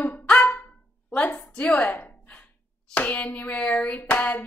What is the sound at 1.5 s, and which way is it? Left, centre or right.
Gasp, left.